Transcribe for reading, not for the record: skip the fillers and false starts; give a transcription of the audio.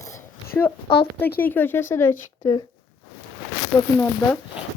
Şu alttaki köşesi de çıktı. Bakın orada.